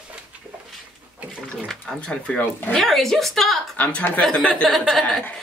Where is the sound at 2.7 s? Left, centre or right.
Centre.